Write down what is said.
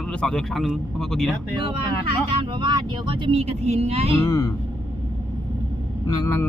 หรือ2 เดือนครั้งหนึ่งก็ดีนะ แล้วแต่ เมื่อวานพระอาจารย์บอกว่าเดี๋ยวก็จะมีกระถินไง อืมมัน